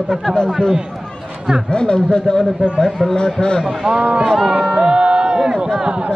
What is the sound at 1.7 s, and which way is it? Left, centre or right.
Speech, left.